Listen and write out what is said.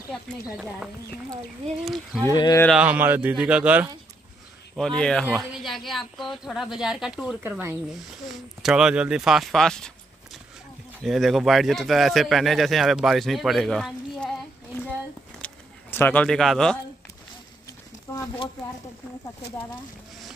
अपने घर जा रहे हैं। ये रहा हमारे दीदी का घर और ये हमारा में जाके आपको थोड़ा बाजार का टूर करवाएंगे। चलो जल्दी फास्ट फास्ट। ये देखो वाइट जूते तो ऐसे पहने जैसे यहाँ पे बारिश नहीं पड़ेगा। शकल दिखा दो। इसको मैं बहुत प्यार करती हूँ सबसे ज़्यादा।